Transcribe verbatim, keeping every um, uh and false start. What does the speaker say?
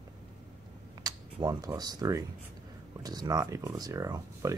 one plus three, which is not equal to zero, but